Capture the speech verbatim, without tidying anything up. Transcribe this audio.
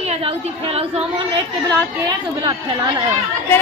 जाऊ थी फैलाओ सामान एक के बिलात के है तो बिलात फैला लाया।